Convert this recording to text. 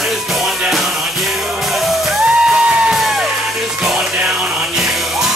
Is going down on you. Is going down on you.